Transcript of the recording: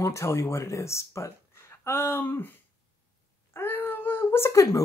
Won't tell you what it is, but it was a good movie.